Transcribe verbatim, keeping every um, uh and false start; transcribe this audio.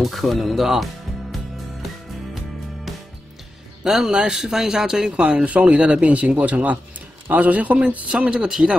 可能的啊。来，我们来示范一下这一款双履带的变形过程啊。啊，首先后面上面这个提带。